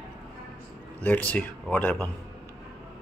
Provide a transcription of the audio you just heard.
Let's see what happen.